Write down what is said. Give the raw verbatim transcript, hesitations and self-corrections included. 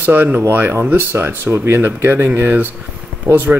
Side and a y on this side. So what we end up getting is, well, let's write